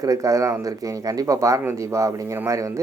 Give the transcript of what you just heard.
தான் வந்திருக்கு, நீ கண்டிப்பாக பாருங்க தீபா அப்படிங்கிற மாதிரி வந்து.